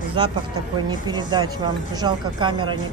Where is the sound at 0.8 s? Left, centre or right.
Centre.